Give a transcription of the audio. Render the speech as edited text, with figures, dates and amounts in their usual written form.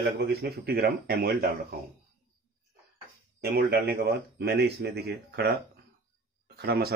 लगभग इसमें 50 ग्राम एमओएल डाल रखा हूँ। एमओएल डालने के बाद मैंने इसमें देखिए खड़ा खड़ा मसाला।